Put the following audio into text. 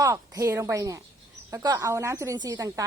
อกเทลงไปเนี่ย แล้วก็เอาน้ำจุลินทรีย์ต่างๆ